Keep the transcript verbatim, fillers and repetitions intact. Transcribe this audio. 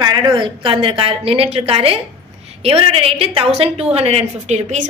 உட்காந்துருக்காரு, நின்றுட்டு இருக்காரு. இவரோட rate thousand two hundred and fifty rupees.